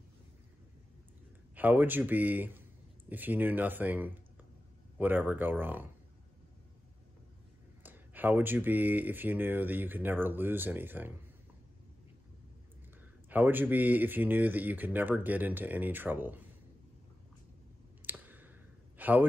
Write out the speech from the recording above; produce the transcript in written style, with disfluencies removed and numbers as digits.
How would you be if you knew nothing would ever go wrong? How would you be if you knew that you could never lose anything? How would you be if you knew that you could never get into any trouble? How would